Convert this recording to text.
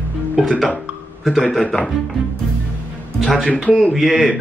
오, 됐다. 됐다, 됐다, 됐다. 자, 지금 통 위에.